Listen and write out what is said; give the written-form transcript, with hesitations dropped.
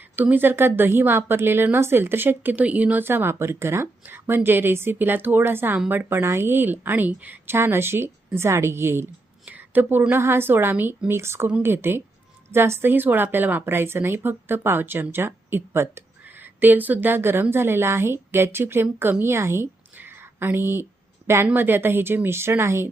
तुम्ही जर का दही वापरलेलं नसेल तर शक्यतो इनोचा वापर करा, म्हणजे रेसिपीला थोडासा आंबटपणा येईल आणि छान अशी जाडी येईल. तर पूर्ण हा सोडा मी मिक्स करून घेते. जास्तही सोडा आपल्याला वापरायचा नाही, फक्त पाव चमचा इतपत. तेलसुद्धा गरम झालेलं आहे, गॅसची फ्लेम कमी आहे आणि पॅनमध्ये आता हे जे मिश्रण आहे.